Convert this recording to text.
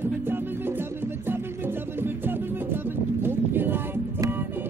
Jamming, jamming, jamming, jamming, jamming, jamming. Hope you like.